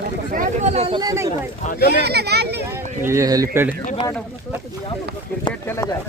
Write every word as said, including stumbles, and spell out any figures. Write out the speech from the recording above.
ये हेलीपैड है।